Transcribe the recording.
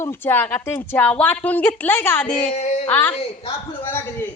तुमच्या का त्यांच्या वाटून घेतलंय का आधी? आ? का फुलवा लागली?